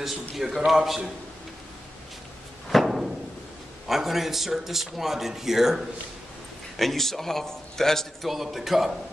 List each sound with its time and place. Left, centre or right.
0.6 s a man's voice: centre
2.7 s a sound: centre
3.8 s a man's voice: centre
6.8 s a man's voice: centre
8.3 s a man's voice: centre